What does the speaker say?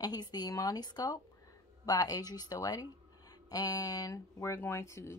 And he's the Imani Sculpt by Adri Stoete. And we're going to